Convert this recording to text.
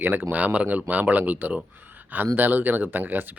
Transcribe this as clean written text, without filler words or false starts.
எனக்கு மாம்பழங்கள் தரும். அந்த அளவுக்கு எனக்கு தங்க காசு.